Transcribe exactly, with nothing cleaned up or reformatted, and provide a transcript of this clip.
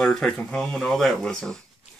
Let her take them home and all that with her.